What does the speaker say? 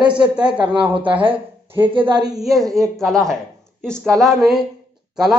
से तय करना होता है। ठेकेदारी ये एक कला है। इस कला में कला।